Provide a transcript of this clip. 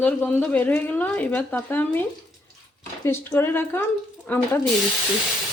গন্ধ বের হয়ে গেল। এবার তাতে আমি পেস্ট করে রাখা আমটা দিয়ে দিচ্ছি।